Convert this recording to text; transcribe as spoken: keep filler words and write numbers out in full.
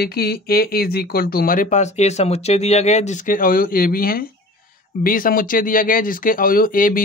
कि ए is equal to हमारे पास ए समुच्चय दिया गया है जिसके अवयव ए बी हैं, बी समुच्चय दिया गया है जिसके अवयव ए बी।